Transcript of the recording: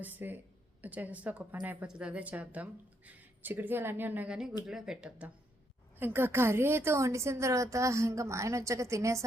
వచ్చేసేస్తే ఒక పని అయిపోతుంది, అదే చేద్దాం. చిక్కుడుకాయలు అన్నీ ఉన్నాయి కానీ గుడ్లే పెట్టేద్దాం. ఇంకా కర్రీ అయితే వండేసిన తర్వాత ఇంకా మా ఆయన వచ్చాక తినేసా.